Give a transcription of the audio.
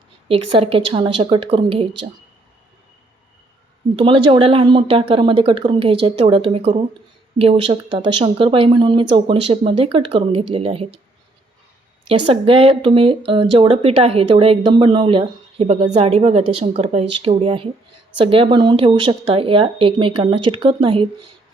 एकसारख्या छान अशा कट करून घ्यायच्या. तुम्हाला जेवढ्या लहान मोठ्या आकारामध्ये कट करून घ्यायच्या आहेत तेवढ्या तुम्ही करून घेऊ शकता. आता शंकरपाळी म्हणून मी चौकोनी शेपमध्ये कट करून घेतलेले आहेत. या सगळ्या तुम्ही जेवढं पीठ आहे तेवढ्या एकदम बनवल्या. हे बघा, जाडी बघा त्या शंकरपाळीची केवढी आहे. सगळ्या बनवून ठेवू शकता, या एकमेकांना चिटकत नाहीत.